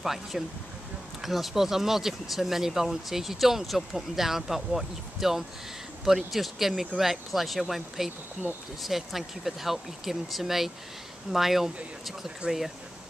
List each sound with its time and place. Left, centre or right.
0.0 s speech: centre
8.4 s speech: right
8.8 s speech: centre